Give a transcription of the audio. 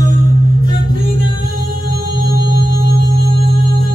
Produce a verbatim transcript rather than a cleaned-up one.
아프다.